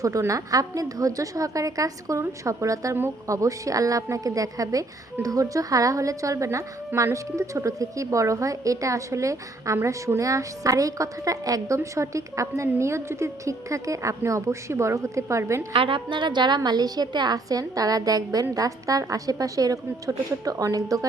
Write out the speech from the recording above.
ছোট না। আপনি ধৈর্য সহকারে কাজ করুন, সফলতার মুখ অবশ্যই আল্লাহ আপনাকে দেখাবে। ধৈর্য হারা হলে চলবে না। মানুষ কিন্তু ছোট থেকেই বড় হয়, এটা আসলে আমরা শুনে আসছি। আর এই কথাটা একদম সঠিক। আপনার নিয়ত যদি ঠিক থাকে আপনি অবশ্যই বড় হতে পারবেন। আর আপনারা যারা মালয়েশিয়াতে আছেন তারা দেখবেন রাস্তার আশেপাশে এরকম ছোট ছোট অনেক দোকান।